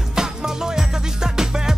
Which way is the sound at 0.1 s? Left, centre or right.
Centre.